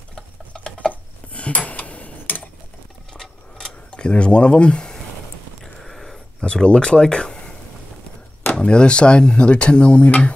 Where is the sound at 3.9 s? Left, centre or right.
Left.